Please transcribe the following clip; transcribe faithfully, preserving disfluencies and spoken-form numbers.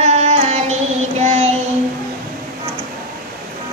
Walidayya.